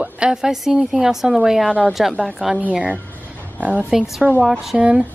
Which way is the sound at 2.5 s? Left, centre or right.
Centre.